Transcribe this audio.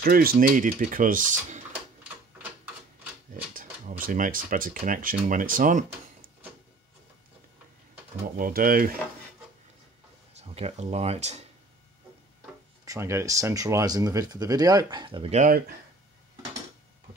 Screws needed because it obviously makes a better connection when it's on. And what we'll do is I'll get the light, try and get it centralized in the for the video. There we go. Put